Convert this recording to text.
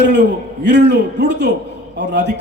ಇರುಳು ದುಡಿದು ಅವ್ರನ್ನ ಅಧಿಕಾರ.